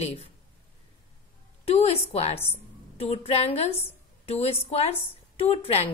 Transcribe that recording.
Leaf. 2 squares, 2 triangles, 2 squares, 2 triangles.